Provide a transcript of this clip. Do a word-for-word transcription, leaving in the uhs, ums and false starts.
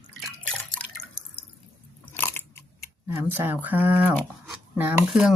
น้ำซาวข้าว น้ำเครื่อง